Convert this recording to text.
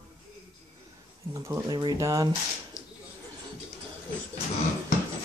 And completely redone.